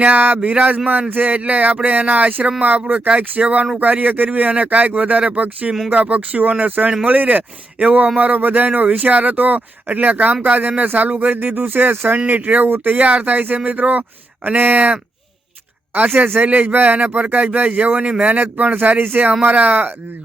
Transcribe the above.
ત્યાં બિરાજમાન છે, એટલે આપણે એના આશ્રમમાં આપણે કાંઈક સેવાનું કાર્ય કરવી અને કાંઈક વધારે પક્ષી, મૂંગા પક્ષીઓને શરણ મળી રહે એવો અમારો બધાનો વિચાર હતો. એટલે કામકાજ અમે ચાલુ કરી દીધું છે. શરણની ટ્રેવું તૈયાર થાય છે મિત્રો. અને આ છે શૈલેષભાઈ અને પ્રકાશભાઈ, જેઓની મહેનત પણ સારી છે. અમારા.